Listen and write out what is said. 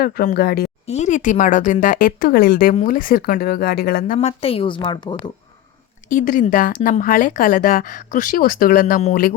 ಗಾಡಿ. ಈ ರೀತಿ ಮಾಡೋದ್ರಿಂದ ಎತ್ತುಗಳಿಲ್ಲದೆ ಮೂಲೆ ಸೇರ್ಕೊಂಡಿರೋ ಗಾಡಿಗಳನ್ನು ಮತ್ತೆ ಯೂಸ್ ಮಾಡ್ಬೋದು. ಇದರಿಂದ ನಮ್ಮ ಹಳೆ ಕಾಲದ ಕೃಷಿ ವಸ್ತುಗಳನ್ನು ಮೂಲೆಗೂ.